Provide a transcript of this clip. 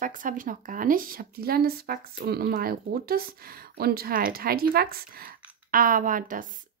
Wachs habe ich noch gar nicht. Ich habe lilanes Wachs und normal rotes und halt Heidi-Wachs. Aber das